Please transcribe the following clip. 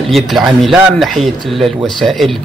اليد العاملة، من ناحية الوسائل.